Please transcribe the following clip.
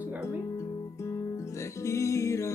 You got me?